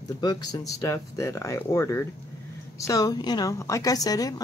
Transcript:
The books and stuff that I ordered. So, you know, like I said, it